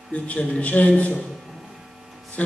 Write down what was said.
Qui c'è Vincenzo.